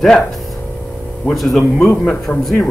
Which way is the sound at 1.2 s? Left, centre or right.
Centre.